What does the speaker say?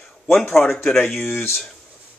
One product that I use